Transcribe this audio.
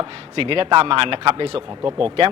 สิ่งที่ได้ตามมานะครับในส่วนของตัวโป่งแก้ม